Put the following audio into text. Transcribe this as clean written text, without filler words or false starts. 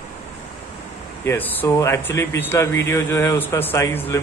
Yes, so actually पिछला video जो है उसका साइज।